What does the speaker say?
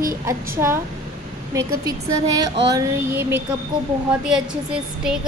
ही अच्छा makeup fixer है और ये मेकअप को बहुत ही अच्छे से स्टे।